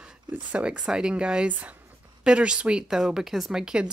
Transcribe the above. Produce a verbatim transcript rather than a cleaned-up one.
It's so exciting, guys. Bittersweet, though, because my kids